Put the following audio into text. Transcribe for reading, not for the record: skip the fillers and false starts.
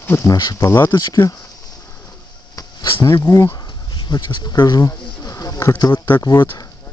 Вот наши палаточки в снегу. Вот сейчас покажу. Как-то вот так вот.